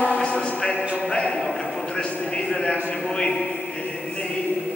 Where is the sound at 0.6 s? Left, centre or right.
Centre.